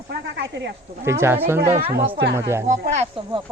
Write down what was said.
भोपळा का काहीतरी असतो. ते जास्वंद मस्त मध्ये आले. भोपळा असतो, भोपळा.